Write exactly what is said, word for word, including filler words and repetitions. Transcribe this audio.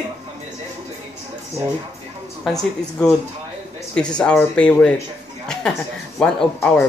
Pansit is good. This is our favorite. One of our.